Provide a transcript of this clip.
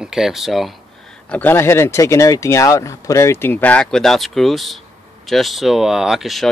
Okay, so I've gone ahead and taken everything out, put everything back without screws, just so I can show